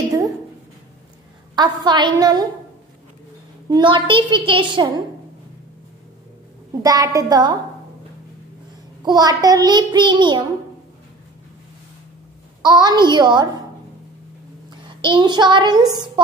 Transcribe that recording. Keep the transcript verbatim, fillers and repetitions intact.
A final notification that the quarterly premium on your insurance.